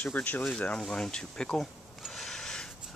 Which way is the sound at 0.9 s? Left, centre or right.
Centre.